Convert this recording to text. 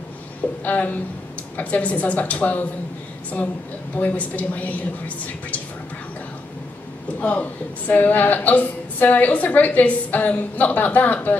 Perhaps ever since I was about 12, and a boy whispered in my ear, "You look so pretty for a brown girl." Oh. So I also wrote this, not about that, but